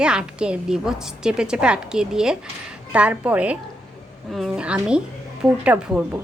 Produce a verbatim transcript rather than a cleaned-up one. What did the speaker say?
আটকে দিব, চেপে চেপে আটকে দিয়ে তারপরে আমি পুরটা ভরবো।